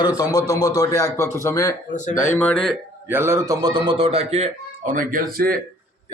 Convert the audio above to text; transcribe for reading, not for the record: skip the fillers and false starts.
99 ಓಟೆ ಹಾಕ್ಬೇಕು ಸ್ವಾಮಿ. ದಯಮಾಡಿ ಎಲ್ಲರೂ 99 ಓಟ್ ಹಾಕಿ ಅವ್ರನ್ನ ಗೆಲ್ಸಿ.